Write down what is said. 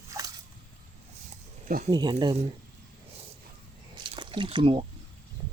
นี่อันเดิม สนุก